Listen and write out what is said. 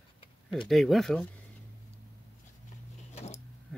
There's Dave Winfield.